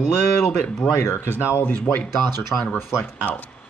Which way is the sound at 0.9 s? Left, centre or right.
Left.